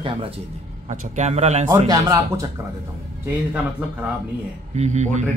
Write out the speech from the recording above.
Camera change है। अच्छा, camera lens और कैमरा आपको चेक करा देता हूँ। चेंज का मतलब खराब नहीं है, पोर्ट्रेट।